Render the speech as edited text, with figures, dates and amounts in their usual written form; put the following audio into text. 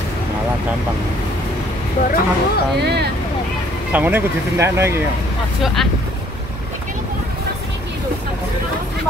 Malah gampang. Borong, Bu. Ya. Sangune kudu dientekno iki ya. Ojo ah. Iki lho.